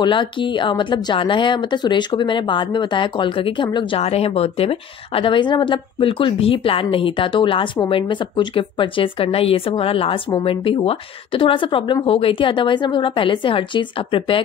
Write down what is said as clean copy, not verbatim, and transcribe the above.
बोला कि मतलब जाना है, मतलब सुरेश को भी मैंने बाद में बताया कॉल करके कि हम लोग जा रहे हैं बर्थडे में, अदरवाइज ना मतलब बिल्कुल भी प्लान नहीं था। तो लास्ट मोमेंट में सब कुछ गिफ्ट परचेज करना ये सब हमारा लास्ट मोमेंट भी हुआ, तो थोड़ा सा प्रॉब्लम हो गई थी। अदरवाइज ना मैं थोड़ा पहले से हर चीज़ प्रिपेयर।